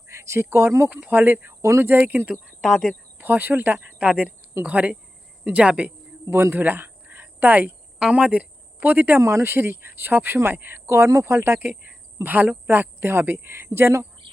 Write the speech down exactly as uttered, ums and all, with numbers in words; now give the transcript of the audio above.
সেই কর্মফলের অনুযায়ী কিন্তু তাদের ফসলটা তাদের ঘরে যাবে বন্ধুরা। তাই আমাদের প্রতিটা মানুষেরই সবসময় কর্মফলটাকে ভালো রাখতে হবে, যেন।